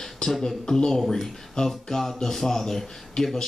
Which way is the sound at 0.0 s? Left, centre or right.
Centre.